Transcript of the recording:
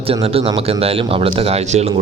ചെന്നിട്ട് നമുക്ക് എന്തായാലും അവിടുത്തെ കാഴ്ചകളും.